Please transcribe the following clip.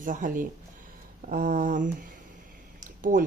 Взагалі.